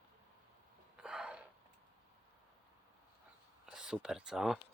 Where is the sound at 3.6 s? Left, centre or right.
Centre.